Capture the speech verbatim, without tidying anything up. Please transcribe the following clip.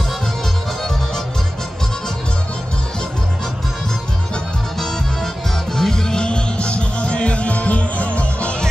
Igra.